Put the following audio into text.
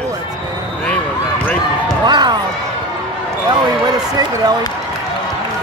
Bullets, man. They was that racing. Wow. Ellie, way to save it, Ellie.